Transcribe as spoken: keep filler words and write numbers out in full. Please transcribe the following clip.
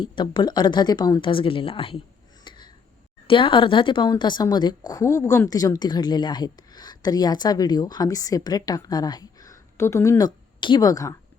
तब्बल अर्धा ते पाऊण तास गेलेला आहे. त्या अर्धा ते पाऊण तासामध्ये खूप गमती जमती घडलेल्या आहेत. तर याचा व्हिडिओ हा मी सेपरेट टाकणार आहे, तो तुम्ही नक्की बघा.